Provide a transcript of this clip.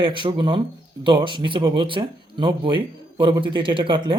100 গুণন 10, নিচে পাবো হচ্ছে 90। পরবর্তীতে এটা এটা কাটলে।